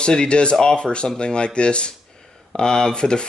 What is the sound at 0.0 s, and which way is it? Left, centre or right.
Speech, left.